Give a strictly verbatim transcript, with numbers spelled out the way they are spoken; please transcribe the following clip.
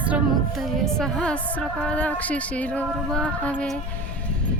సహస్రమూర్తయే సహస్రపాదాక్షి శిరోర్బాహవే.